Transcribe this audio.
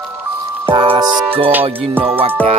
High score, you know I got.